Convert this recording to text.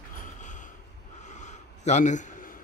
Yani.